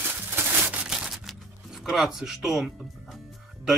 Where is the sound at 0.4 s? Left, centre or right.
Right.